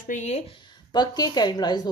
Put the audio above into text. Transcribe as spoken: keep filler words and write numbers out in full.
पे ये पक के कैरमलाइज हो।